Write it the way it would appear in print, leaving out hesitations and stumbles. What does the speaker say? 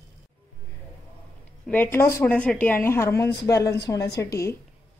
Weight loss होण्यासाठी आणि hormones balance होण्यासाठी.